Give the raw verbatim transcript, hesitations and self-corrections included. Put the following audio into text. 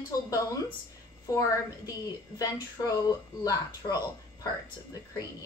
Bones form the ventrolateral parts of the cranium.